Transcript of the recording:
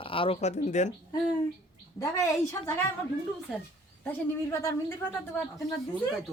আরো কদিন দেন। হ্যাঁ। দেখো, এইসব জায়গায় আমার ঢুমঢুমছেন, তাই সে নিমির পাতা আর মিন্দির পাতা দুবার তিনবার দিছি।